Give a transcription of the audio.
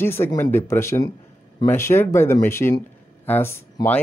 Segment depression measured by the machine as